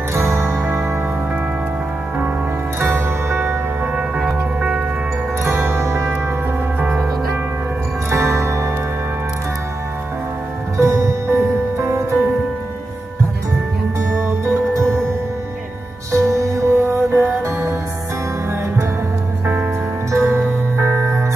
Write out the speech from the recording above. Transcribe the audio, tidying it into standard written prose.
시원한 햇살.